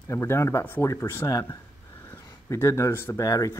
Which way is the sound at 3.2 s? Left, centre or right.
Left.